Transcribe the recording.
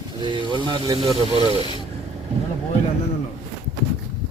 அது வெளிநாட்டிலேருந்து வர்ற பறவை. போயில.